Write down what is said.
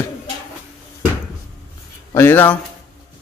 Bạn thấy sao?